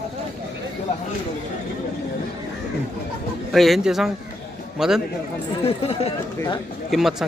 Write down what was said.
अय, यांचे सांग मदन, किंमत सांग.